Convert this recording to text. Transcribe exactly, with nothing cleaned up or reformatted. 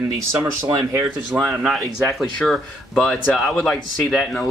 The SummerSlam Heritage line. I'm not exactly sure, but uh, I would like to see that in